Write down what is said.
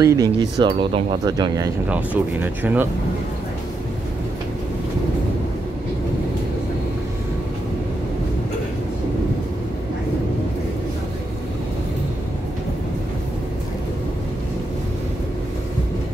1074号罗东发车，将沿香港树林的圈了。